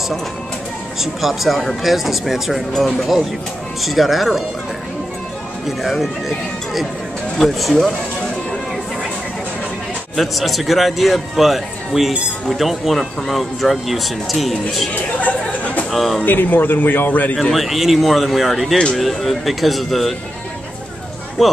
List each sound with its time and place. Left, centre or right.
1.2 s speech: centre
5.7 s speech: centre
10.1 s speech: centre
15.0 s chatter: left
15.9 s speech: centre
16.3 s a man's voice: left
17.4 s speech: centre
21.4 s speech: centre